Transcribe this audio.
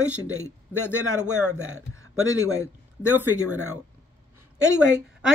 Date. They're not aware of that. But anyway, they'll figure it out. Anyway, I